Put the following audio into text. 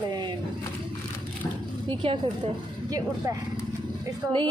ये क्या करता है? ये उड़ता है इसको। नहीं।